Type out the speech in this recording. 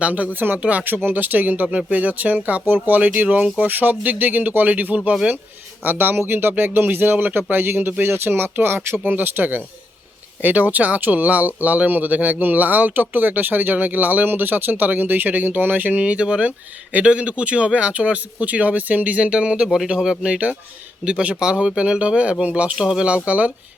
দাম থাকতেছে মাত্র 850 টাকায় কিন্তু আপনার পেয়ে যাচ্ছেন। কাপড় কোয়ালিটি, রং কর সব দিক দিয়ে কিন্তু কোয়ালিটি ফুল পাবেন। আর দামও কিন্তু আপনি একদম রিজনেবল একটা প্রাইজে কিন্তু পেয়ে যাচ্ছেন মাত্র 850 টাকায়। এটা হচ্ছে আঁচল, লাল, লালের মধ্যে দেখেন একদম লাল টকটকে একটা শাড়ি। যারা নাকি লালের মধ্যে চাচ্ছেন তারা কিন্তু এই শাড়িটা কিন্তু অনায়াসে নিয়ে নিতে পারেন। এটাও কিন্তু কুচি হবে, আঁচল আর কুচির হবে সেম ডিজাইনটার মধ্যে, বডিটা হবে আপনার এটা দুই পাশে পার হবে, প্যানেলটা হবে এবং ব্লাউজটা হবে লাল কালার।